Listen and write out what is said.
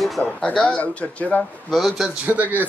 Acá la ducha cheta. La ducha cheta que